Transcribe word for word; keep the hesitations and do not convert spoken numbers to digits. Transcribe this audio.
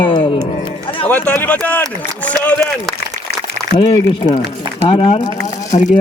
সবাই তালি বাজান, উৎসাহ দেন। হরে কৃষ্ণ। আর আর আর কি?